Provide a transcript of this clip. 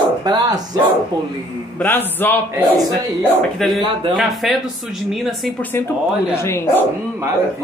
Brasópolis. Brasópolis. É isso aí. Aqui da Café do Sul de Minas, 100% puro, gente. Maravilha.